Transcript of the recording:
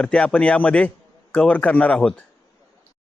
ते आपण यामध्ये कव्हर करणार आहोत.